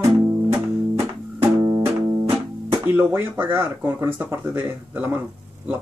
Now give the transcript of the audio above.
Y lo voy a apagar con esta parte de la mano. La